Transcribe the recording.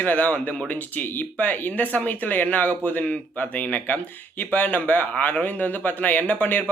தான் வந்து முடிஞ்சிச்சு. இப்போ இந்த சமயத்தில் என்ன ஆக போகுதுன்னு பார்த்தீங்கன்னாக்கா, இப்போ நம்ம அரவிந்த் வந்து பார்த்தீங்கன்னா என்ன பண்ணியிருப்பார்?